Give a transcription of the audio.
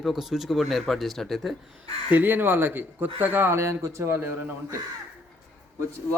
ఒక సూచిక బోర్డుని ఏర్పాటు చేసినట్టయితే తెలియని వాళ్ళకి, కొత్తగా ఆలయానికి వచ్చే వాళ్ళు ఎవరైనా ఉంటే వచ్చి.